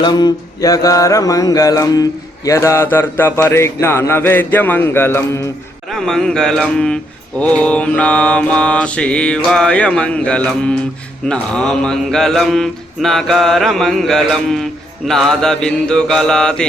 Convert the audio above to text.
యకార మంగళం యదాతర్థ పరిజ్ఞాన వేద్య మంగళం మంగళం. ఓం నామా శివాయ మంగళం. నా మంగళం నకార మంగళం నాదబిందు కళాతి.